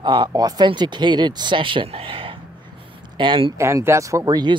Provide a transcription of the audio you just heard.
authenticated session. And that's what we're using.